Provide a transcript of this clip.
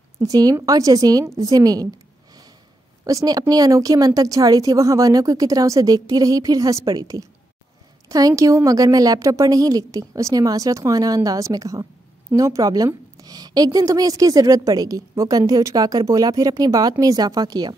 Gym और जजीन ज़मीन। उसने अपनी अनोखी मंतक झाड़ी थी। वह हवानों की तरह उसे देखती रही, फिर हंस पड़ी थी। Thank you, मगर मैं लैपटॉप पर नहीं लिखती, उसने माजरत ख्वाना अंदाज में कहा। नो प्रॉब्लम, एक दिन तुम्हें इसकी ज़रूरत पड़ेगी, वो कंधे उचका कर बोला, फिर अपनी बात में इजाफा किया।